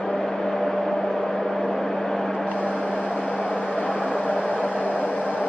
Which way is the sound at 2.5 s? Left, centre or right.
Left.